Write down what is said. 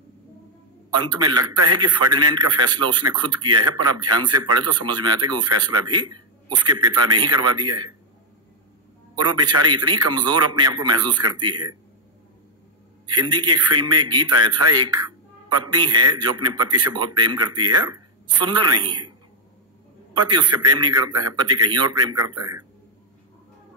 अंत में लगता है कि फर्डिनेंड का फैसला उसने खुद किया है, पर आप ध्यान से पढ़े तो समझ में आता है कि वो फैसला भी उसके पिता ने ही करवा दिया है। और वो बेचारी इतनी कमजोर अपने आप को महसूस करती है। हिंदी की एक फिल्म में एक गीत आया था, एक पत्नी है जो अपने पति से बहुत प्रेम करती है, सुंदर नहीं है, पति उससे प्रेम नहीं करता है, पति कहीं और प्रेम करता है।